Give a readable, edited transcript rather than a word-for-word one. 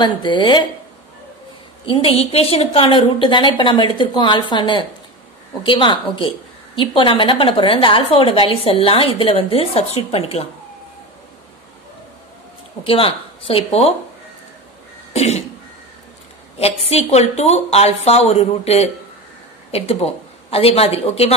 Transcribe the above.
வந்து இந்த ஈக்குவேஷனுக்கான ரூட் தானே இப்ப நம்ம எடுத்திருக்கோம் ஆல்பான்னு. ஓகேவா? ஓகே, இப்போ நம்ம என்ன பண்ண போறோம்னா இந்த ஆல்பாவோட வேல்யூஸ் எல்லாம் இதுல வந்து சப்ஸ்டியூட் பண்ணிக்கலாம். ஓகேவா? சோ இப்போ x equal to alpha ஒரு ரூட் எடுத்துப்போம். அதே மாதிரி ஓகேவா?